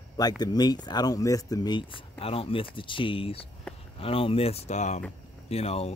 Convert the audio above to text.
Like the meats, I don't miss the meats. I don't miss the cheese. I don't miss,